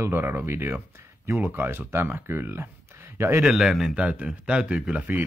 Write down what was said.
Eldorado-video julkaisu tämä kyllä. Ja edelleen niin täytyy kyllä.